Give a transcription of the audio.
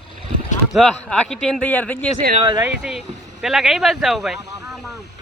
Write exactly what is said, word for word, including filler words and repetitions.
જો આખી ટીમ તૈયાર થઈ ગઈ છે ને હવે જાય છે. પેલા કઈ બાજુ જાવ ભાઈ?